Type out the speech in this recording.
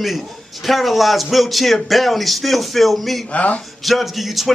Me. Paralyzed, wheelchair bound, he still feel me. Huh? Judge give you 20.